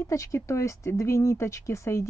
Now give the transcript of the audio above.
Ниточки, то есть две ниточки соединены.